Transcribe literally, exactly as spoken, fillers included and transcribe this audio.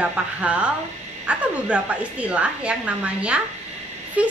Beberapa hal atau beberapa istilah yang namanya.